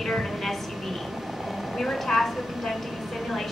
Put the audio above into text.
And an SUV. And we were tasked with conducting a simulation.